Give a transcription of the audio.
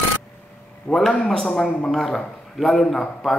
Walang masamang mangarap, lalo na pag